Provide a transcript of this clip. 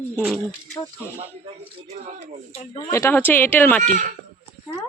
এটা হচ্ছে এঁটেল মাটি।